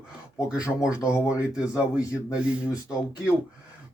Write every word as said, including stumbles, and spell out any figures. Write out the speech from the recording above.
Поки що можна говорити за вихід на лінію ставків.